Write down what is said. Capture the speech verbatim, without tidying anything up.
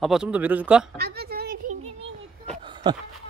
아빠 좀 더 밀어줄까? 아빠 저기 빙글빙글 또.